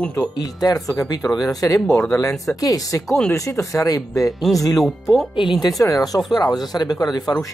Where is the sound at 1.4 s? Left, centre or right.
Left.